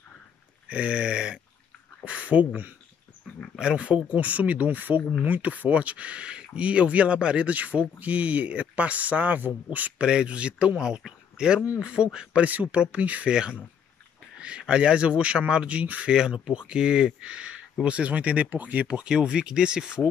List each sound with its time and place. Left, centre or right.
0.7 s a man's voice: centre
16.1 s a man's voice: centre